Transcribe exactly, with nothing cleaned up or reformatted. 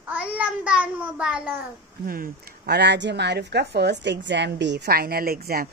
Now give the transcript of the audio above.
और रमजान मुबारक। हम्म और आज है मारूफ का फर्स्ट एग्जाम भी, फाइनल एग्जाम।